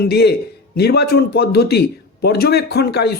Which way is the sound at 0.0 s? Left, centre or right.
Left.